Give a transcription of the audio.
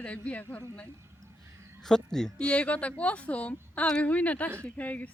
বিয়া করো নাই। সত্যি? এই কথা কসম, আমি হুই না টাসি খেয়ে গেছি।